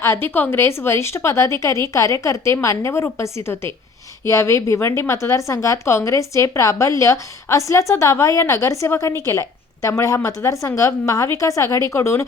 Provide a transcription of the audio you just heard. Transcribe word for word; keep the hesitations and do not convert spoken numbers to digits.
आदी काँग्रेस वरिष्ठ पदाधिकारी, कार्यकर्ते, मान्यवर उपस्थित होते. यावेळी भिवंडी मतदारसंघात काँग्रेसचे प्राबल्य असल्याचा दावा या नगरसेवकांनी केलाय. त्यामुळे हा मतदारसंघ महाविकास आघाडीकडून.